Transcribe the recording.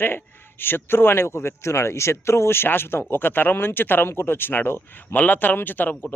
అంటే శత్రువు అనే ఒక వ్యక్తి ఉన్నాడు. ఈ శత్రువు శాశ్వతం. ఒక తరం నుంచి తరం కుట వచ్చినాడు, మళ్ళా తరం నుంచి తరం కుట.